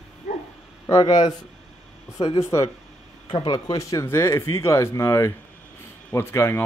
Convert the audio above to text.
Alright guys, so just a couple of questions there. If you guys know what's going on.